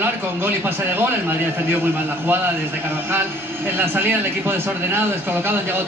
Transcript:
Con gol y pase de gol. El Madrid ha defendido muy mal la jugada desde Carvajal. En la salida el equipo desordenado, descolocado, han llegado.